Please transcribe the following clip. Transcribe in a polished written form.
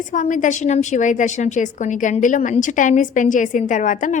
స్వామి దర్శనం, శివయ్య దర్శనం చేసుకొని గండిలో మంచి టైంని స్పెండ్ చేసిన తర్వాత మేము